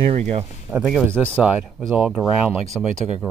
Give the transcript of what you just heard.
Here we go. I think it was this side. It was all ground, like somebody took a